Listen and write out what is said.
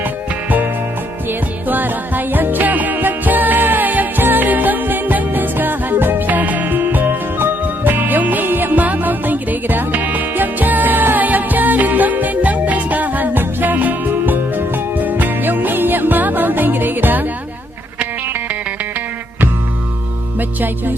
ပြက်သွားတာဟာယောက်ျားယောက်ျားယောက်ျားတွေသုံးတဲ့နှုတ်တဲ့စကားဟာနှုတ်ဖျားယုံမိရဲ့အမပေါင်းသိမ့်ကြကြရာယောက်ျားယောက်ျားတွေသုံးတဲ့နှုတ်တဲ့စကားဟာနှုတ်ဖျားယုံမိရဲ့အမပေါင်းသိမ့်ကြကြရာမကြိုက်ဘူး။